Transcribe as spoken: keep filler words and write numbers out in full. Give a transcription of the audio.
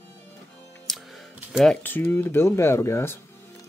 Back to the build battle, guys.